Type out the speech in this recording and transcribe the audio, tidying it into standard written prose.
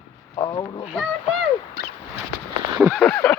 Avradım.